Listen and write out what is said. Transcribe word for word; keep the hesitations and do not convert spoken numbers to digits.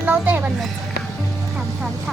नव्हतं हे बनवायचं. थांब थांब थांब.